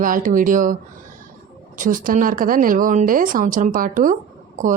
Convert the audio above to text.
ఇవాళ వీడియో చూస్తున్నారు కదా, నిల్వ ఉండే సంవత్సరం పాటు కూర.